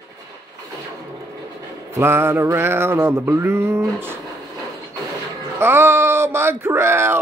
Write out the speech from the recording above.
Flying around on the balloons. Oh, my crown.